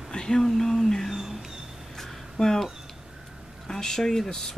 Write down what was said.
I don't know now. Well, I'll show you the